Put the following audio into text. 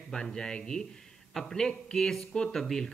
बन जाएगी अपने केस को तब्दील।